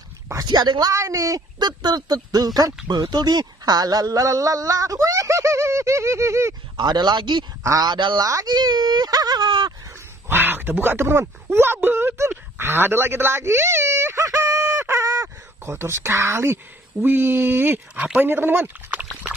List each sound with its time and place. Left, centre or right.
0.5 s speech: right
0.9 s speech: right
1.6 s speech: right
2.9 s speech: right
6.8 s speech: right
8.5 s whimper: right
10.2 s speech: right
15.6 s speech: right
17.0 s speech: right